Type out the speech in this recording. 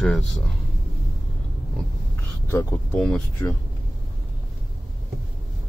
Вот так вот полностью.